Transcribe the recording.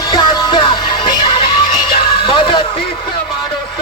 Cazzo! Ma da